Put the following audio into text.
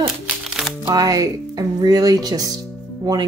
I am really just wanting